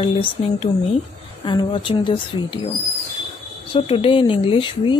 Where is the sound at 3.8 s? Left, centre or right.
Left.